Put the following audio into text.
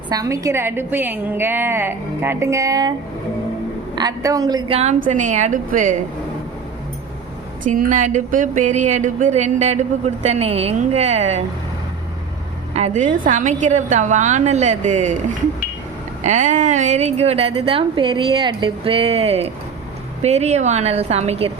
சமைக்கிற அடுப்பு எங்க? காட்டுங்க. அத்தை உங்களுக்கு காமிச்சனே அடுப்பு. சின்ன அடுப்பு, பெரிய அடுப்பு, ரெண்டு அடுப்பு கொடுத்தனே, எங்க? அது சமைக்கிற வானல் அது. ஆ, வெரி குட். அதுதான் பெரிய அடுப்பு, பெரிய வானல் சமைக்கிறது.